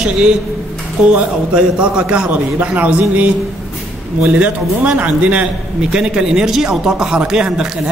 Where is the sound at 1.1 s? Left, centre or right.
Centre.